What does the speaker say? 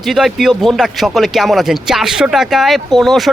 হৃদয় প্রিয় বোনরা সকলে কেমন আছেন? 400 টাকায় 1500।